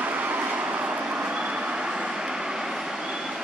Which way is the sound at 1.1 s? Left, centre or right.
Right.